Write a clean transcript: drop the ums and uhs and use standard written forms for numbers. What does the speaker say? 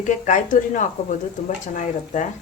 ಇದಕ್ಕೆ ಕಾಯಿ ತುರಿನೂ ಹಾಕೋಬೋದು, ತುಂಬ ಚೆನ್ನಾಗಿರುತ್ತೆ.